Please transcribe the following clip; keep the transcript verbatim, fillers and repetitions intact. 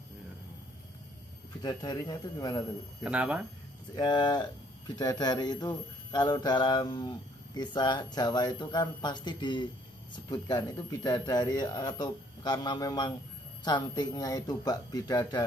Bidadarinya itu gimana tuh? Kenapa? Ya, bidadari itu kalau dalam kisah Jawa itu kan pasti disebutkan itu bidadari, atau karena memang cantiknya itu bak bidadari.